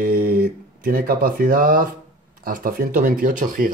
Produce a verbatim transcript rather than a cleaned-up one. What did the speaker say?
Eh, tiene capacidad hasta ciento veintiocho gigas.